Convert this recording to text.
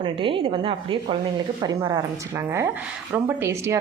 பண்ணிவிட்டு இதை வந்து அப்படியே குழந்தைங்களுக்கு பரிமாற ஆரம்பிச்சிடலாங்க. ரொம்ப டேஸ்டியாக.